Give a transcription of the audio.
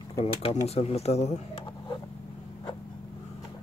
Colocamos el flotador.